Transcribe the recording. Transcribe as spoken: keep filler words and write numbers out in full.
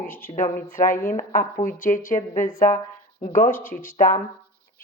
Pójść do Micraim, a pójdziecie, by zagościć tam.